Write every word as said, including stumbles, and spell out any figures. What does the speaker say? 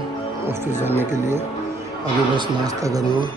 Office जाने के लिए। अभी बस नाश्ता करूँगा।